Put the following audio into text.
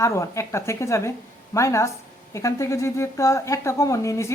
R1 একটা থেকে যাবে, মাইনাস এখান থেকে যদি একটা একটা কমন নিয়ে নিছি।